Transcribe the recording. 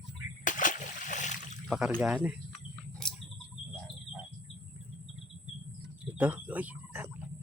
Pakarga na. Ito. Uy.